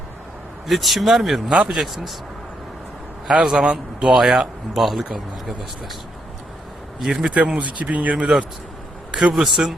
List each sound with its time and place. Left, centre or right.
0.7 s speech: centre
3.2 s a man's voice: centre
5.0 s speech: centre
7.2 s speech: right
9.1 s a man's voice: centre